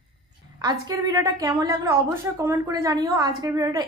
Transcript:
আজকের ভিডিওটা কেমন লাগলো অবশ্যই কমেন্ট করে জানিও। আজকের ভিডিওটা।